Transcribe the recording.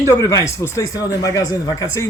Dzień dobry Państwu, z tej strony magazyn wakacyjny.